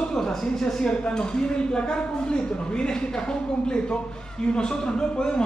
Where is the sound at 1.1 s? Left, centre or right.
Left.